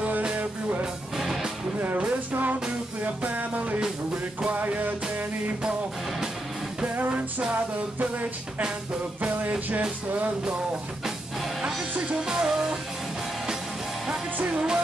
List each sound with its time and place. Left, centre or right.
0.4 s music: right
1.1 s music: centre
2.0 s music: right
8.0 s music: right
12.2 s music: centre
14.5 s music: centre